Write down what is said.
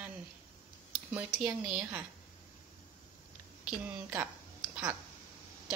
มื้อเที่ยงนี้ค่ะ กินกับผัก